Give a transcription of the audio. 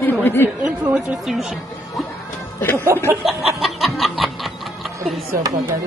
Influencer sushi. It's so fucked up.